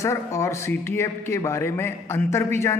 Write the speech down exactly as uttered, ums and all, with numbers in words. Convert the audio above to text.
और C T F के बारे में अंतर भी जान।